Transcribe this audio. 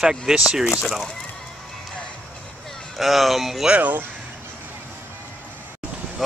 Affect this series at all? Well.